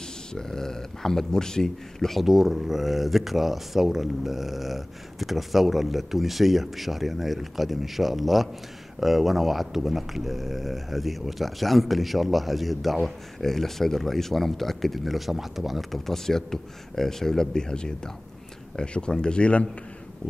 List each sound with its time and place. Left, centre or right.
0.3 s speech: centre
2.2 s a man's voice: centre; by 19.7 s left